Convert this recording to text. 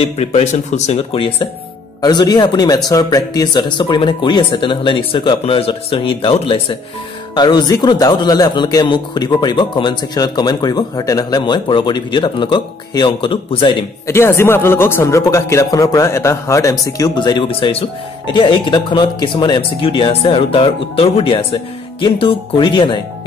Preparation ফুল চুইঙত কৰি আছে। আৰু যদিহে আপুনি মেথছৰ প্ৰেক্টিচ যথেষ্ট পৰিমাণে কৰি আছে, তেনেহ'লে নিশ্চয়কৈ আপোনাৰ যথেষ্টখিনি ডাউট ওলাইছে। আৰু যিকোনো ডাউট ওলালে আপোনালোকে মোক সুধিব পাৰিব, কমেণ্ট ছেকশ্যনত কমেণ্ট কৰিব, আৰু তেনেহ'লে মই পৰৱৰ্তী ভিডিঅ'ত আপোনালোকক সেই অংকটো বুজাই দিম। এতিয়া আজি মই আপোনালোকক চন্দ্ৰপ্ৰকাশ কিতাপখনৰ পৰা এটা হাৰ্ড MCQ বুজাই দিব বিচাৰিছো। এতিয়া এই কিতাপখনত কিছুমান MCQ দিয়া আছে আৰু তাৰ উত্তৰবোৰ দিয়া আছে, কিন্তু কৰি দিয়া নাই।